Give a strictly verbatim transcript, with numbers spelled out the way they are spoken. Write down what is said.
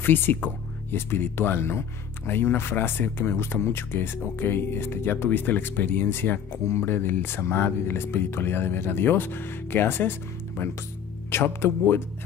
Físico y espiritual, ¿no? Hay una frase que me gusta mucho que es: ok, este, ya tuviste la experiencia cumbre del samadhi, de la espiritualidad de ver a Dios, ¿qué haces? Bueno, pues chop the wood.